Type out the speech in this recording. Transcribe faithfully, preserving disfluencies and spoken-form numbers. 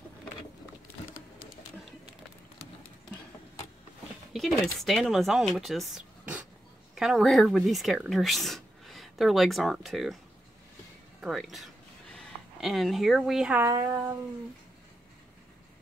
He can even stand on his own, which is kind of rare with these characters. Their legs aren't too great. And here we have